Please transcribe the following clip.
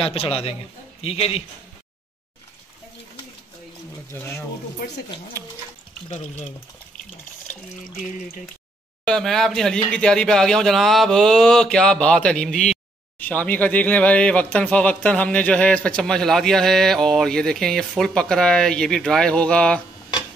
पे चढ़ा देंगे, ठीक है जी। ऊपर से करना ना, रुक जाओ। बस ये 1.5 लीटर की। मैं अपनी हलीम की तैयारी पे आ गया हूँ जनाब। क्या बात है हलीम दी। शामी का देख लें भाई, वक्तन फ़वक्तन हमने जो है इस पर चम्मच हिला दिया है और ये देखें ये फुल पक रहा है, ये भी ड्राई होगा।